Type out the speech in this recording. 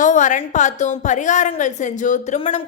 வரன் பார்த்தும் பரிகாரங்கள் செஞ்சும் திருமணம்.